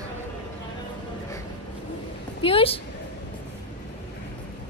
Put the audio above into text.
Piyush.